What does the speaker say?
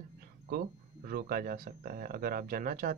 को रोका जा सकता है। अगर आप जानना चाहते